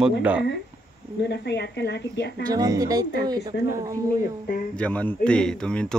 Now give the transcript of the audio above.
Magda. No nasayaat ka lakit di atao. Diamante daytoy, tapno ammoyo. Diamante, tuminto.